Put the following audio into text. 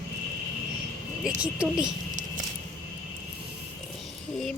দেখি তুলি।